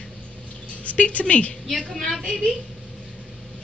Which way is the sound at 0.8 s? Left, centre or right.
Left.